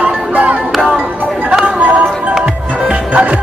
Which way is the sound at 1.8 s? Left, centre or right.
Right.